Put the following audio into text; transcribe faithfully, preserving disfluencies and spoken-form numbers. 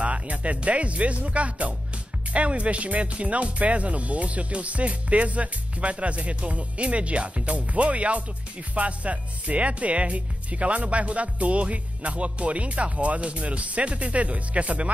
Em até dez vezes no cartão. É um investimento que não pesa no bolso e eu tenho certeza que vai trazer retorno imediato. Então voe alto e faça C E T R, fica lá no bairro da Torre, na rua Corinta Rosas, número cento e trinta e dois. Quer saber mais?